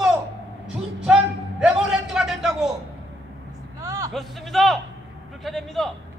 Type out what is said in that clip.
춘천 레고랜드가 된다고. 그렇습니다. 그렇게 됩니다.